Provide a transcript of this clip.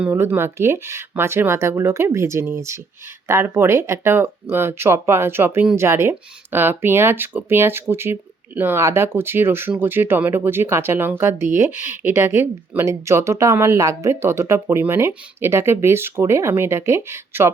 হলুদ মাখিয়ে মাছের মাথাগুলোকে ভেজে নিয়েছি। তারপরে একটা চপিং জারে পেঁয়াজ পেঁয়াজ কুচি, আদা কুচি, রসুন কুচি, টমেটো কুচি, কাঁচা লঙ্কা দিয়ে এটাকে মানে যতটা আমার লাগবে ততটা পরিমাণে এটাকে বেশ করে আমি এটাকে চপ।